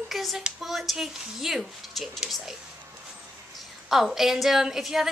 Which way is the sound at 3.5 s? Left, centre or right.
Centre.